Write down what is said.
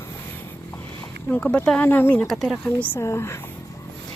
Nung kabataan namin, nakatira kami sa